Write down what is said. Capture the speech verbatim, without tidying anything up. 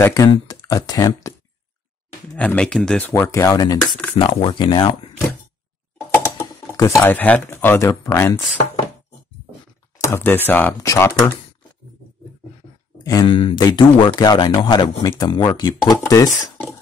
Second attempt at making this work out, and it's, it's not working out, because I've had other brands of this uh, chopper and they do work out. I know how to make them work. You put this.